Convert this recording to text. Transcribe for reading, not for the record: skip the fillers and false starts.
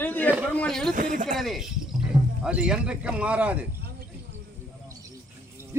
எழுதிய பிரம்மன் எழுத்திருக்கிறதே, அது என்றைக்கும் மாறாது.